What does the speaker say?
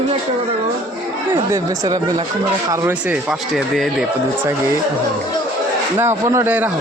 দে বেচারা মেলা কুমারে খার রয়েছে, 5 টাকা দিয়ে দে দুধ চা কি না 15 টাকা রাখো।